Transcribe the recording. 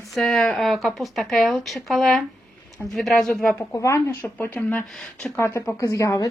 Це капуста кейл чи кале. Відразу два пакування, щоб потім не чекати, поки з'явиться.